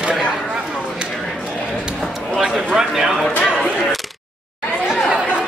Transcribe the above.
Well, I could run down.